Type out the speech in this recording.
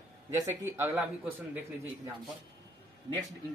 जैसे कि अगला भी क्वेश्चन देख लीजिए एग्जाम्पल। नेक्स्ट।